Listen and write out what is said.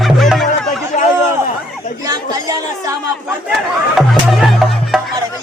என் கல்யாண சாமா போட்டு.